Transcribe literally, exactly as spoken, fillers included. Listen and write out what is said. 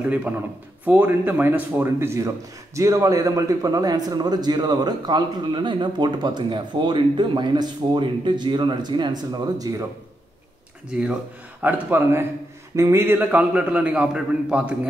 Multiply பண்ணணும். Four into minus four into zero. ஜீரோவால் எதை multiply பண்ணாலும் ஆன்சர் என்ன வரும்? ஜீரோ தான் வரும். கால்குலேட்டர் இல்லைன்னா என்ன போட்டு பார்த்துங்க. Four into minus four into ஜீரோன்னு அடிச்சிங்கன்னா ஆன்சர் என்ன வரும்? Zero zero. அடுத்து பாருங்கள், நீங்கள் மீதியெல்லாம் கால்குலேட்டரில் நீங்கள் ஆப்ரேட் பண்ணி பார்த்துங்க.